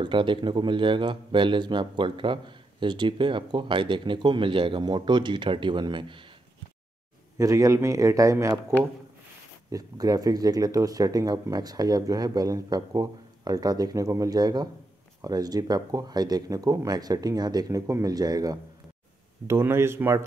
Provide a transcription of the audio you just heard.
Ultra देखने को मिल जाएगा, बैलेंस में आपको अल्ट्रा, HD पे आपको हाई देखने को मिल जाएगा मोटो G31 में। Realme 8i में आपको ग्राफिक्स देख लेते हो, सेटिंग आप मैक्स हाई आप जो है बैलेंस पे आपको अल्ट्रा देखने को मिल जाएगा और HD पे आपको हाई देखने को मैक्स सेटिंग यहाँ देखने को मिल जाएगा। दोनों ही स्मार्ट।